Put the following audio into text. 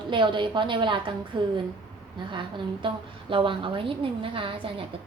เร็วโดยเฉพาะในเวลากลางคืนนะคะเพราะฉะนั้นต้องระวังเอาไว้นิดนึงนะคะอาจารย์อยากจะ